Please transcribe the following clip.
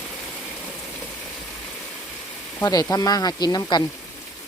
พอได้ทำมาหากินนำกัน